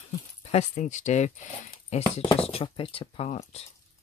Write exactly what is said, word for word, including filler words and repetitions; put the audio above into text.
Best thing to do is to just chop it apart.